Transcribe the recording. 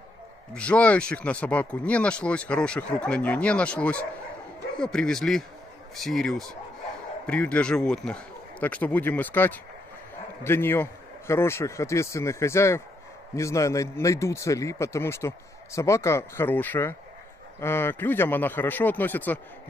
Желающих на собаку не нашлось, хороших рук на нее не нашлось. Ее привезли в Сириус, приют для животных. Так что будем искать для нее хороших, ответственных хозяев. Не знаю, найдутся ли, потому что собака хорошая. К людям она хорошо относится.